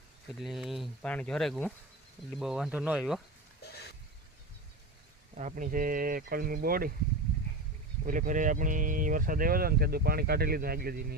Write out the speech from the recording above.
એટલે પાણી ઝરે ગયું, એટલે બહુ વાંધો ન આવ્યો. આપણી છે કલમી બોડી. ઓલે ફેરે આપણી વરસાદ આવ્યો હતો ને તે પાણી કાઢી લીધું આગલે દીની.